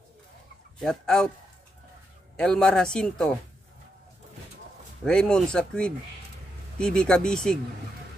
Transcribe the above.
Shout out Elmar Jacinto, Raymond Saquib, TV Kabisig.